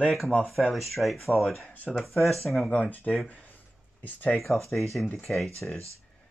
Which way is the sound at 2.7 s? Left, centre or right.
Left.